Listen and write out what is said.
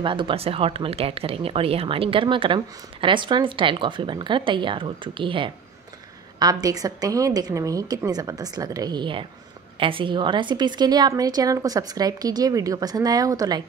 बाद ऊपर से hot milk add करेंगे और ये हमारी गर्मा गर्म restaurant style coffee बनकर तैयार हो चुकी है। आप देख सकते हैं देखने में ही कितनी ज़बरदस्त लग रही है। ऐसी ही और रेसिपीज़ के लिए आप मेरे चैनल को सब्सक्राइब कीजिए। वीडियो पसंद आया हो तो लाइक।